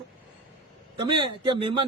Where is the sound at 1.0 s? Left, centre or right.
Centre.